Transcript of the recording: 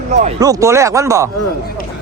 ลูกตัวแรกมันบ่